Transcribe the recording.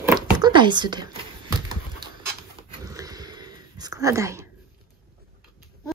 Складай сюди. Складай.